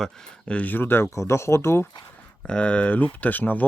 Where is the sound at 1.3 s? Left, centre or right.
Left.